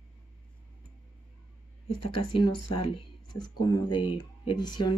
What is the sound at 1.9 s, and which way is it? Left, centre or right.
Speech, left.